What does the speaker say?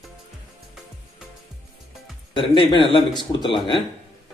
இந்த ரெண்டையுமே நல்லா மிக்ஸ் கொடுத்துடலாங்க.